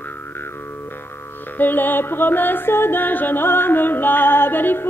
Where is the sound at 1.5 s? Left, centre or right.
Left.